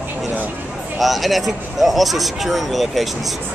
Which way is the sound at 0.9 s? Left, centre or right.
Centre.